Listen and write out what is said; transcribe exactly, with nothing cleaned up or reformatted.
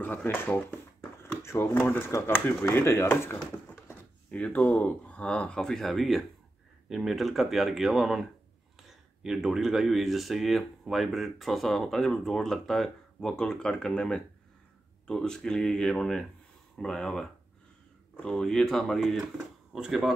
दिखाते हैं shock shock mount इसका काफ़ी वेट है यार इसका, ये तो हाँ काफ़ी हैवी है। ये मेटल का तैयार किया हुआ उन्होंने, ये डोरी लगाई हुई है जिससे ये वाइब्रेट थोड़ा सा होता है जब जोर लगता है वोकल रिकॉर्ड करने में, तो इसके लिए ये उन्होंने बनाया हुआ है। तो ये था हमारी। उसके बाद।